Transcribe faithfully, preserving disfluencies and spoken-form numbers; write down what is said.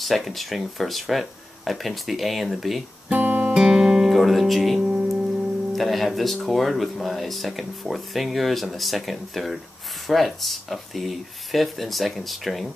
Second string, first fret. I pinch the A and the B and go to the G. Then I have this chord with my second and fourth fingers on the second and third frets of the fifth and second string.